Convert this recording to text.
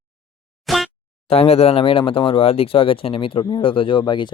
ધાંગધ્રાના મેળામાં તમારું હાર્દિક સ્વાગત છે. અને મિત્રો, મેળો તો જો બાકી.